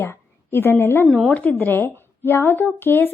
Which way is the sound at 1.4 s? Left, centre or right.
Left.